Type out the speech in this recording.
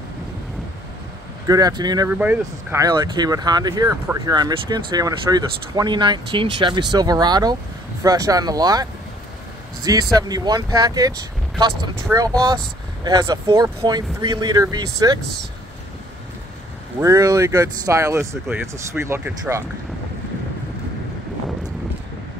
Good afternoon, everybody. This is Kyle at Kaywood Honda here in Port Huron, Michigan. Today I want to show you this 2019 Chevy Silverado, fresh on the lot. Z71 package, custom Trail Boss. It has a 4.3 liter V6. Really good stylistically. It's a sweet looking truck.